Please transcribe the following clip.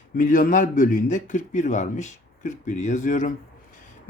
Milyonlar bölüğünde 41 varmış. 41 yazıyorum.